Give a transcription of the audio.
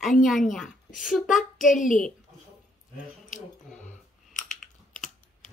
아니야. 수박 젤리.